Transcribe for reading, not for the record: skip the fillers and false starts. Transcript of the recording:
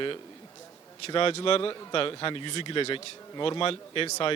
Kiracılar da hani yüzü gülecek, normal ev sahibi.